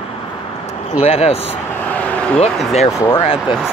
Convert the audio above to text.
Let us look, therefore, at the